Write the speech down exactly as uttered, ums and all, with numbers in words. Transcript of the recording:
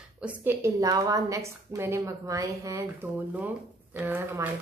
उसके अलावा नेक्स्ट मैंने मंगवाए हैं दोनों आ, हमारे।